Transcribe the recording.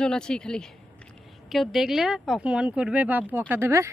আছি খালি, কেউ দেখলে অপমান করবে বা বকা দেবে।